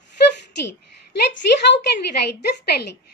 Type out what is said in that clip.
15. Let's see how can we write the spelling.